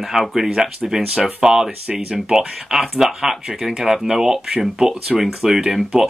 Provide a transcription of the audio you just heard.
How good he's actually been so far this season. But after that hat-trick, I think I'd have no option but to include him. But